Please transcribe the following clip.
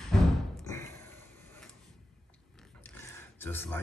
Just like.